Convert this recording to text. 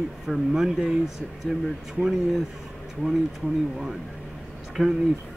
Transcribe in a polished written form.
For Monday, September 20th, 2021. It's currently